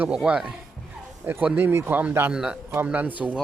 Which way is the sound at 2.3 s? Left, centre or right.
Centre.